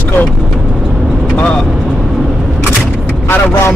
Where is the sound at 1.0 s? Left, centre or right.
Centre.